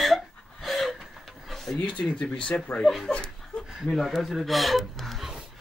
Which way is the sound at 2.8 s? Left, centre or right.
Centre.